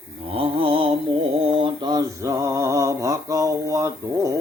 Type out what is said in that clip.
Namo tassa bhagavato